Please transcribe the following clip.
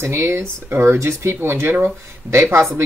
Is, or just people in general, they possibly